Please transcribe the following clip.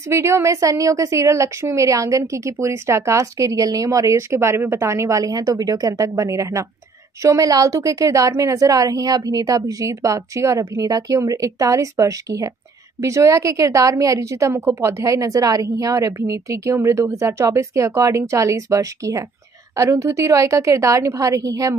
इस वीडियो में सन्नियों के सीरियल लक्ष्मी मेरे आंगन की पूरी स्टारकास्ट के रियल नेम और एज के बारे में बताने वाले हैं, तो वीडियो के अंत तक बने रहना। शो में लालतू के किरदार में नजर आ रहे हैं अभिनेता अभिजीत बागची और अभिनेता की उम्र 41 वर्ष की है। बिजोया के किरदार में अरिजीता मुखोपाध्याय नजर आ रही हैं और अभिनेत्री की उम्र 2024 के अकॉर्डिंग 40 वर्ष की है। अरुंधति रॉय का किरदार निभा रही हैं।